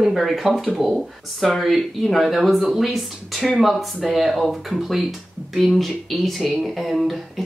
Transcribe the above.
Very comfortable. So, you know, there was at least 2 months there of complete binge eating, and it